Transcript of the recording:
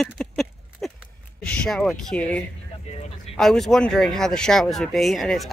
Shower queue. I was wondering how the showers would be, and it's